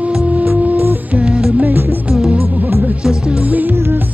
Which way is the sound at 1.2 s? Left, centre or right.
Centre.